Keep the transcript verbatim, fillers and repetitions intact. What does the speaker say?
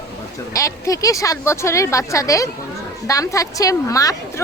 এক থেকে সাত বছরের বাচ্চাদের দাম থাকছে মাত্র।